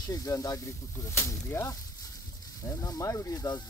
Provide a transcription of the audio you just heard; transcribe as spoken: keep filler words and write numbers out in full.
Chegando à agricultura familiar, né, na maioria das